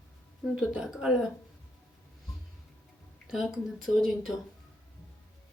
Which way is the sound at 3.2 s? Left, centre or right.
Centre.